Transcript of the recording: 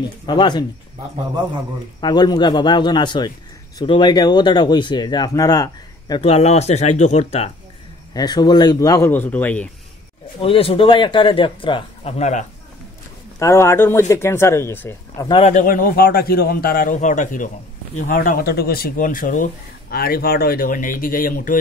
বাবা আছইন নি? বাবা পাগল। পাগল মুখা বাবা একজন আছইন। ছোট ভাইটা ও কথাটা কইছে যে আপনারা একটু আল্লার ওয়াস্তে সাহায্য করতা, হ্যাঁ, সবর লাগি দোয়া করবো ছোট ভাইয়ে। ওই যে ছোট ভাই একটারে দেখতরা আপনারা, তারও আটুর মধ্যে ক্যান্সার অই গেছে। আপনারা দেখইন ও পাওটা কিরকম তার আর ও পাওটা কিরকম। ই পাওটা কতটুকু চিকন সরু, আর ই পাওটা ওই দেখইন এইদিকে ইয়ে মুঠো।